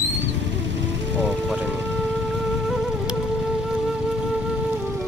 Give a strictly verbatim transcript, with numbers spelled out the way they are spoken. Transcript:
ও করেনি।